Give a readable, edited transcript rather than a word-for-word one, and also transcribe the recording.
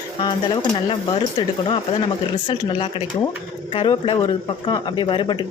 அந்த அளவுக்கு நல்லா வறுத்து எடுக்கணும். அப்போ தான் நமக்கு ரிசல்ட் நல்லா கிடைக்கும். கருவேப்பிலை ஒரு பக்கம் அப்படியே வறுபட்டு.